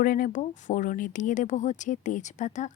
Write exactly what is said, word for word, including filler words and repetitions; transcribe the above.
করে নেব। ফোড়নে দিয়ে দেব হচ্ছে তেজপাতা।